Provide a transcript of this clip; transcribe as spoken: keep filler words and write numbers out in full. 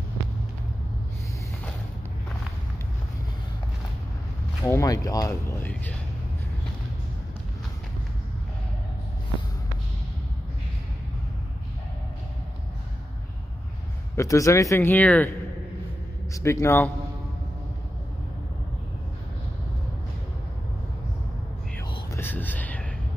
Oh my god, like, if there's anything here, speak now. Yo, this is